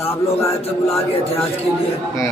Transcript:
आप लोग आए थे, बुला गए थे आज के लिए।